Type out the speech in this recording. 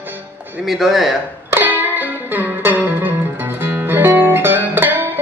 Ini middle-nya ya.